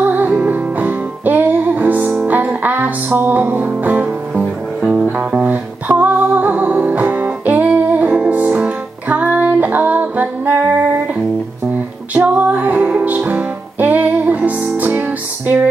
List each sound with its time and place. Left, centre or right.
0.0 s music: right
14.9 s music: right